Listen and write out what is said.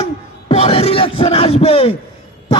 পরের ইলেকশন আসবে।